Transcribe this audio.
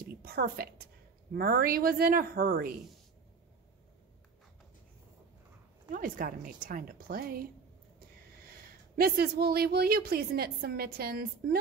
To be perfect. Murray was in a hurry. You always got to make time to play. Mrs. Woolley, will you please knit some mittens?